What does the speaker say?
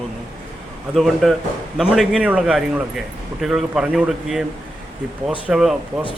അതുകൊണ്ട് നമ്മളിങ്ങനെയുള്ള കാര്യങ്ങളൊക്കെ കുട്ടികൾക്ക് പറഞ്ഞു കൊടുക്കുകയും ഈ പോസ്റ്റ്.